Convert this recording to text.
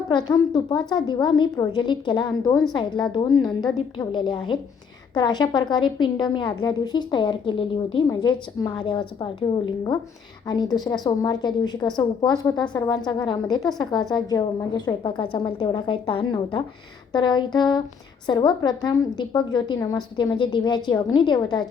प्रथम तुपाचा दिवा मी प्रज्वलित केला आणि दोन साईडला दोन नंददीप ठेवलेले आहेत. तर अशा प्रकारे पिंड मी आदल्या दिवशीच तयार केलेली होती, म्हणजेच महादेवाचं पार्थिव लिंग. आणि दुसऱ्या सोमवारच्या दिवशी कसं उपवास होता सर्वांचा घरामध्ये, तर सकाळचा म्हणजे स्वयंपाकाचा मला तेवढा काही ताण नव्हता. तर इथं सर्वप्रथम दीपक ज्योती नमस्ते म्हणजे दिव्याची अग्निदेवता.